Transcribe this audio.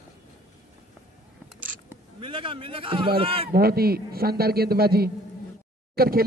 मिलेगा मिलेगा। इस बार बहुत ही शानदार गेंदबाजी कर खेले।